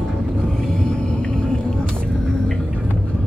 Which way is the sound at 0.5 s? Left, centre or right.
Centre.